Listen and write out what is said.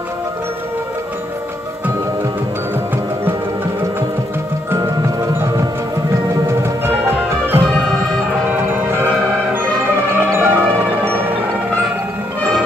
(no speech)